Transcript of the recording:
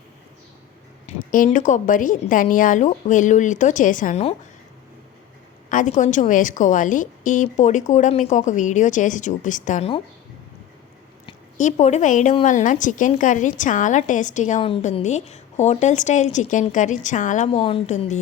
ఎండు కొబ్బరి, ధనియాలు, వెల్లుల్లితో చేశాను. అది కొంచెం వేసుకోవాలి. ఈ పొడి కూడా మీకు ఒక వీడియో చేసి చూపిస్తాను. ఈ పొడి వేయడం వలన చికెన్ కర్రీ చాలా టేస్టీగా ఉంటుంది. Hotel style chicken curry చాలా బాగుంటుంది.